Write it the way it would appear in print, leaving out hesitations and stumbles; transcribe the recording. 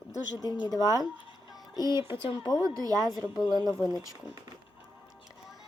Дуже дивні дива. І по цьому поводу я зробила новиночку.